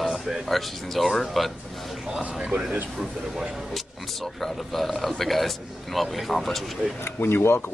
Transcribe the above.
Our season's over, but But it is proof that it was. I'm still proud of the guys and what we accomplished. When you walk